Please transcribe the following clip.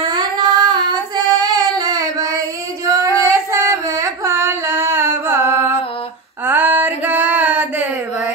से लेबै जोड़े सब फलवा अर्घ देबै।